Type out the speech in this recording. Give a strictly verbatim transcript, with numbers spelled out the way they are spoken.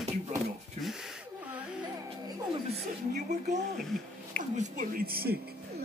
You run off to? All of a sudden you were gone. I was worried sick.